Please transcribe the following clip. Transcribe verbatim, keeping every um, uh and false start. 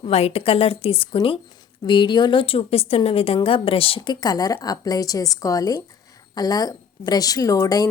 White colour తీసుకుని వీడియోలో చూపిస్తున్న విధంగా బ్రష్కి కలర్ అప్లై చేసుకోవాలి. అలా బ్రష్ లోడ్ అయిన.